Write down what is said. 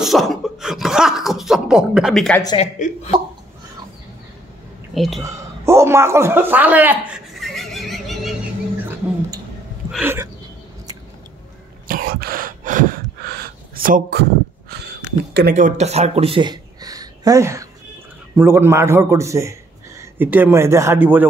মা কচম, বহুত বেয়া বিষাইছে। এইটো। অ' মা কচম, চালে। চাওক কেনেকৈ অত্যাচাৰ কৰিছে, হে মোৰ লগত মাৰধৰ কৰিছে। এতিয়া মই এজাহাৰ দিব যাব।